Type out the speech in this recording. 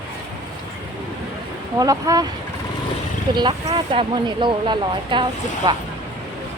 โหระพา ขึ้นราคาจากมื้อนี้โลละ190 บาท